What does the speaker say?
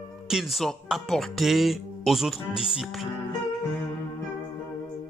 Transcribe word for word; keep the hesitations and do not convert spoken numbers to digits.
qu'ils ont apporté aux autres disciples.